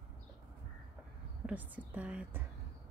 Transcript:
Расцветает.